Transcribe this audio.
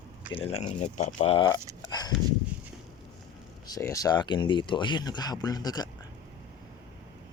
Yan na lang yung nagpapa saya sa akin dito. Ayun, naghahabol ng daga.